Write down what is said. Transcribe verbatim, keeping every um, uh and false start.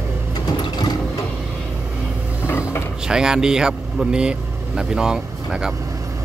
ใช้งานดีครับรุ่นนี้นะพี่น้องนะครับ